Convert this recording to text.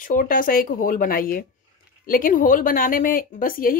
छोटा सा एक होल बनाइए। लेकिन होल बनाने में बस यही।